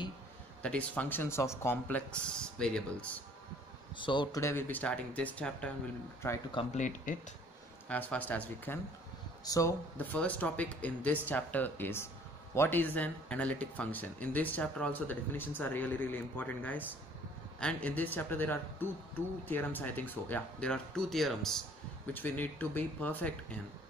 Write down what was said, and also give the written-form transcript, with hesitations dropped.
That is functions of complex variables. So today we'll be starting this chapter and we'll try to complete it as fast as we can. So the first topic in this chapter is, what is an analytic function? In this chapter also the definitions are really, really important, guys. And in this chapter there are two theorems, I think so. Yeah, there are two theorems which we need to be perfect in.